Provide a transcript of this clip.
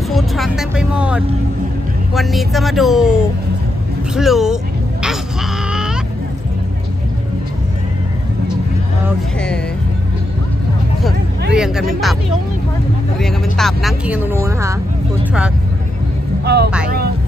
Food truck เต็มไปหมด วันนี้จะมาดูพลุโอเค เรียงกันเป็นตับ เรียงกันเป็นตับ นั่งกินกันตรงนู้นนะคะ food truck ไป